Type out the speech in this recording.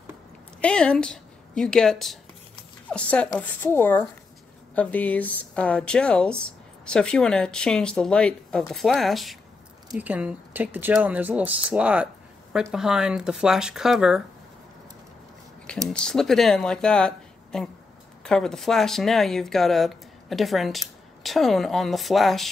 And you get a set of 4 of these gels. So if you want to change the light of the flash, you can take the gel, and there's a little slot right behind the flash cover. You can slip it in like that and cover the flash, and now you've got a different tone on the flash.